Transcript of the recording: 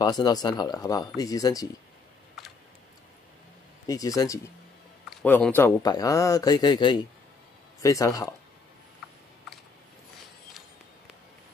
把它升到3好了，好不好？立即升级，立即升级。我有红钻500啊，可以可以可以，非常好。